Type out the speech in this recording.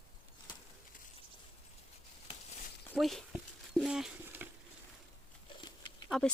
อุ้ย แม่ เอาไป